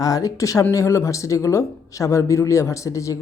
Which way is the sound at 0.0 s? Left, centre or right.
Left.